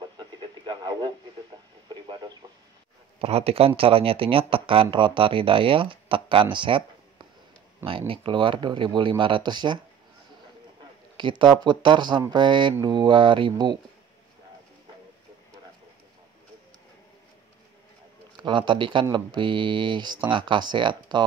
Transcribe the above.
Perhatikan cara nyetingnya, tekan rotary dial, tekan set. Nah, ini keluar 2500 ya. Kita putar sampai 2000. Karena tadi kan lebih setengah KC atau